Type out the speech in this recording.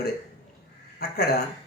అక్కడ.